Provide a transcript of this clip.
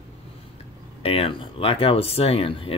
And like I was saying,